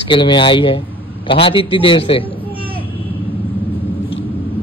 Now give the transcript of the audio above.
मुश्किल में आई है। कहाँ थी इतनी देर से?